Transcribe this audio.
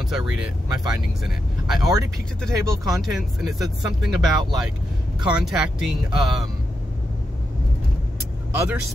Once I read it, my findings in it. I already peeked at the table of contents, and it said something about like contacting other